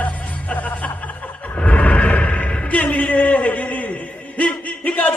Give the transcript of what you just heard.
गेली रे गेली. ही का?